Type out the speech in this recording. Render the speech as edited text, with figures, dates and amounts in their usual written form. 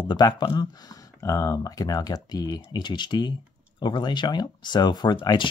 The back button, I can now get the HHD overlay showing up. So I